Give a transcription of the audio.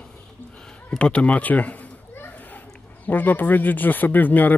I po temacie można powiedzieć, że sobie w miarę